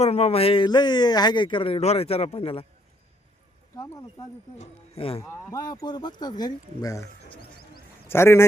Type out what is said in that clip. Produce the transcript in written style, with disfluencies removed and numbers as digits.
बरं मामा, हे लय आहे काय कर ढोराय चारा पाण्याला? कामाला चालत. हां. बाया पोरं बघतात घरी. बर, चारी नाही.